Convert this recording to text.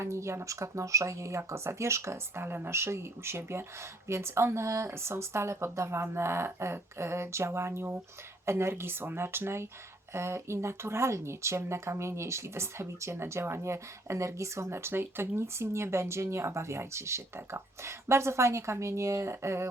Ja na przykład noszę je jako zawieszkę stale na szyi u siebie, więc one są stale poddawane działaniu energii słonecznej i naturalnie ciemne kamienie, jeśli wystawicie na działanie energii słonecznej, to nic im nie będzie, nie obawiajcie się tego. Bardzo fajnie kamienie.